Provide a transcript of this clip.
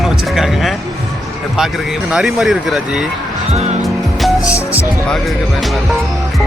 வச்சுருக்காங்க. பார்க்குறதுக்கு நரி மாதிரி இருக்கு ராஜி, பார்க்குறதுக்கு பயமாக இருக்கு.